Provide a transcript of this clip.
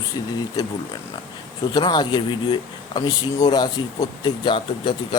দিতে ভুলবেন না। সুতরাং আজকের ভিডিওয়ে আমি সিংহ রাশির প্রত্যেক জাতক জাতিকা।